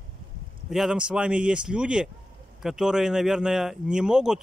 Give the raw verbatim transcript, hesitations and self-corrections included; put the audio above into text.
Рядом с вами есть люди, которые, наверное, не могут.